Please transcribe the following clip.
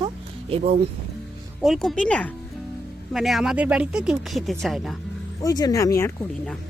এবং ওলকপি না মানে আমাদের বাড়িতে কেউ খেতে চায় না, ওই জন্য আমি আর করি না।